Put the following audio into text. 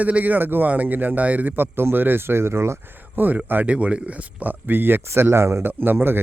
ഇതിലേക്ക് കടക്കുകയാണെങ്കിൽ 2019 രജിസ്റ്റർ ചെയ്തിട്ടുള്ള ഒരു അടിപൊളി വെസ്പ VXL ആണ് കേട്ടോ നമ്മുടെ കയ്യിൽ.